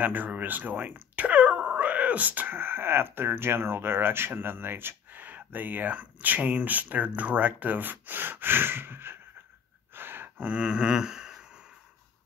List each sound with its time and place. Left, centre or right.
0.0 s speech: right
2.5 s speech: right
9.9 s gasp: right
10.3 s a sound: right